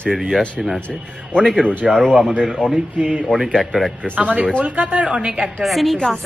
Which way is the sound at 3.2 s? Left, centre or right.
Centre.